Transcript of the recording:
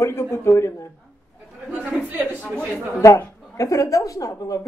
Ольга Буторина. Которая должна быть следующим участником. Да, которая должна была быть.